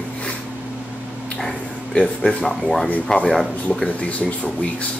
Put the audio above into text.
If not more. I mean, probably I was looking at these things for weeks.